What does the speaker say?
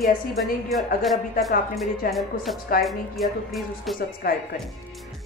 ऐसी बनेगी। और अगर अभी तक आपने मेरे चैनल को सब्सक्राइब नहीं किया तो प्लीज़ उसको सब्सक्राइब करें।